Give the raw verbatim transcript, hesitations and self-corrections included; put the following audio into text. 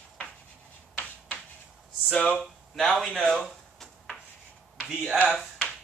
So now we know V F.